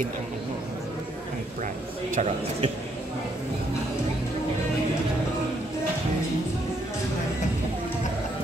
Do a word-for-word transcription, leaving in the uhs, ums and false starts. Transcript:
Ang ano, ang price. Charot.